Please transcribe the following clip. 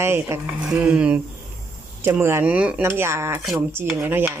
แต่จะเหมือนน้ำยาขนมจีนเลยเนาะยาย